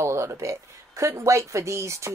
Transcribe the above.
A little bit. Couldn't wait for these to